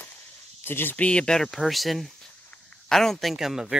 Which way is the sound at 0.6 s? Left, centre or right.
Left.